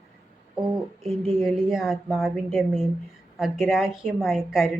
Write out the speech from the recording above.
ഓ, എന്റെ എളിയ ആത്മാവിന്റെ മേൽ അഗ്രാഹ്യമായ കരുണ.